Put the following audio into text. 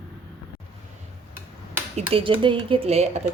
इथे जे दही घेतलंय आता.